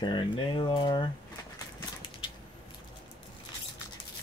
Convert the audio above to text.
Karen Naylor.